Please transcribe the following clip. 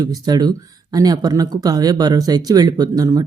చూపిస్తాడు అని అపర్ణకు కావ్య భరోసా ఇచ్చి వెళ్ళిపోతుంది అనమాట.